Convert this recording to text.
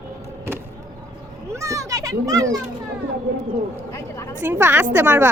সিনফা আসতে মারবা।